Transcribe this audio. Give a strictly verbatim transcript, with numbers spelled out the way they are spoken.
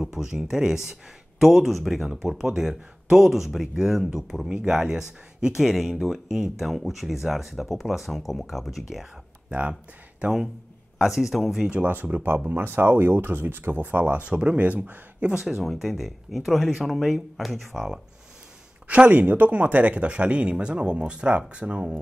Grupos de interesse, todos brigando por poder, todos brigando por migalhas e querendo então utilizar-se da população como cabo de guerra. Tá? Então, assistam um vídeo lá sobre o Pablo Marçal e outros vídeos que eu vou falar sobre o mesmo e vocês vão entender. Entrou religião no meio, a gente fala. Chaline, eu tô com uma matéria aqui da Chaline, mas eu não vou mostrar, porque senão